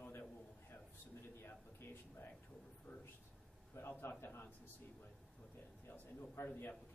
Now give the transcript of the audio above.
That we'll have submitted the application by October 1st, but I'll talk to Hans and see what that entails. I know part of the application.